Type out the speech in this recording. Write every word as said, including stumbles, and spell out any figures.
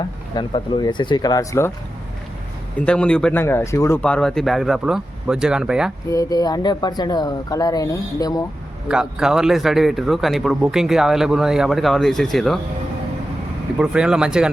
గణపతులు SSV కలర్స్లో. ఇంతకుముందు చూపెట్టినాం కదా శివుడు పార్వతి బ్యాక్ డ్రాప్లో బొజ్జ గణపయ్య. ఇదైతే hundred percent colour అయినాయి డెమో. కవర్లెస్ రెడీ పెట్టారు, కానీ ఇప్పుడు బుకింగ్కి అవైలబుల్ ఉంది కాబట్టి కవర్ తీసేసారు. ఇప్పుడు ఫ్రేమ్లో మంచిగా.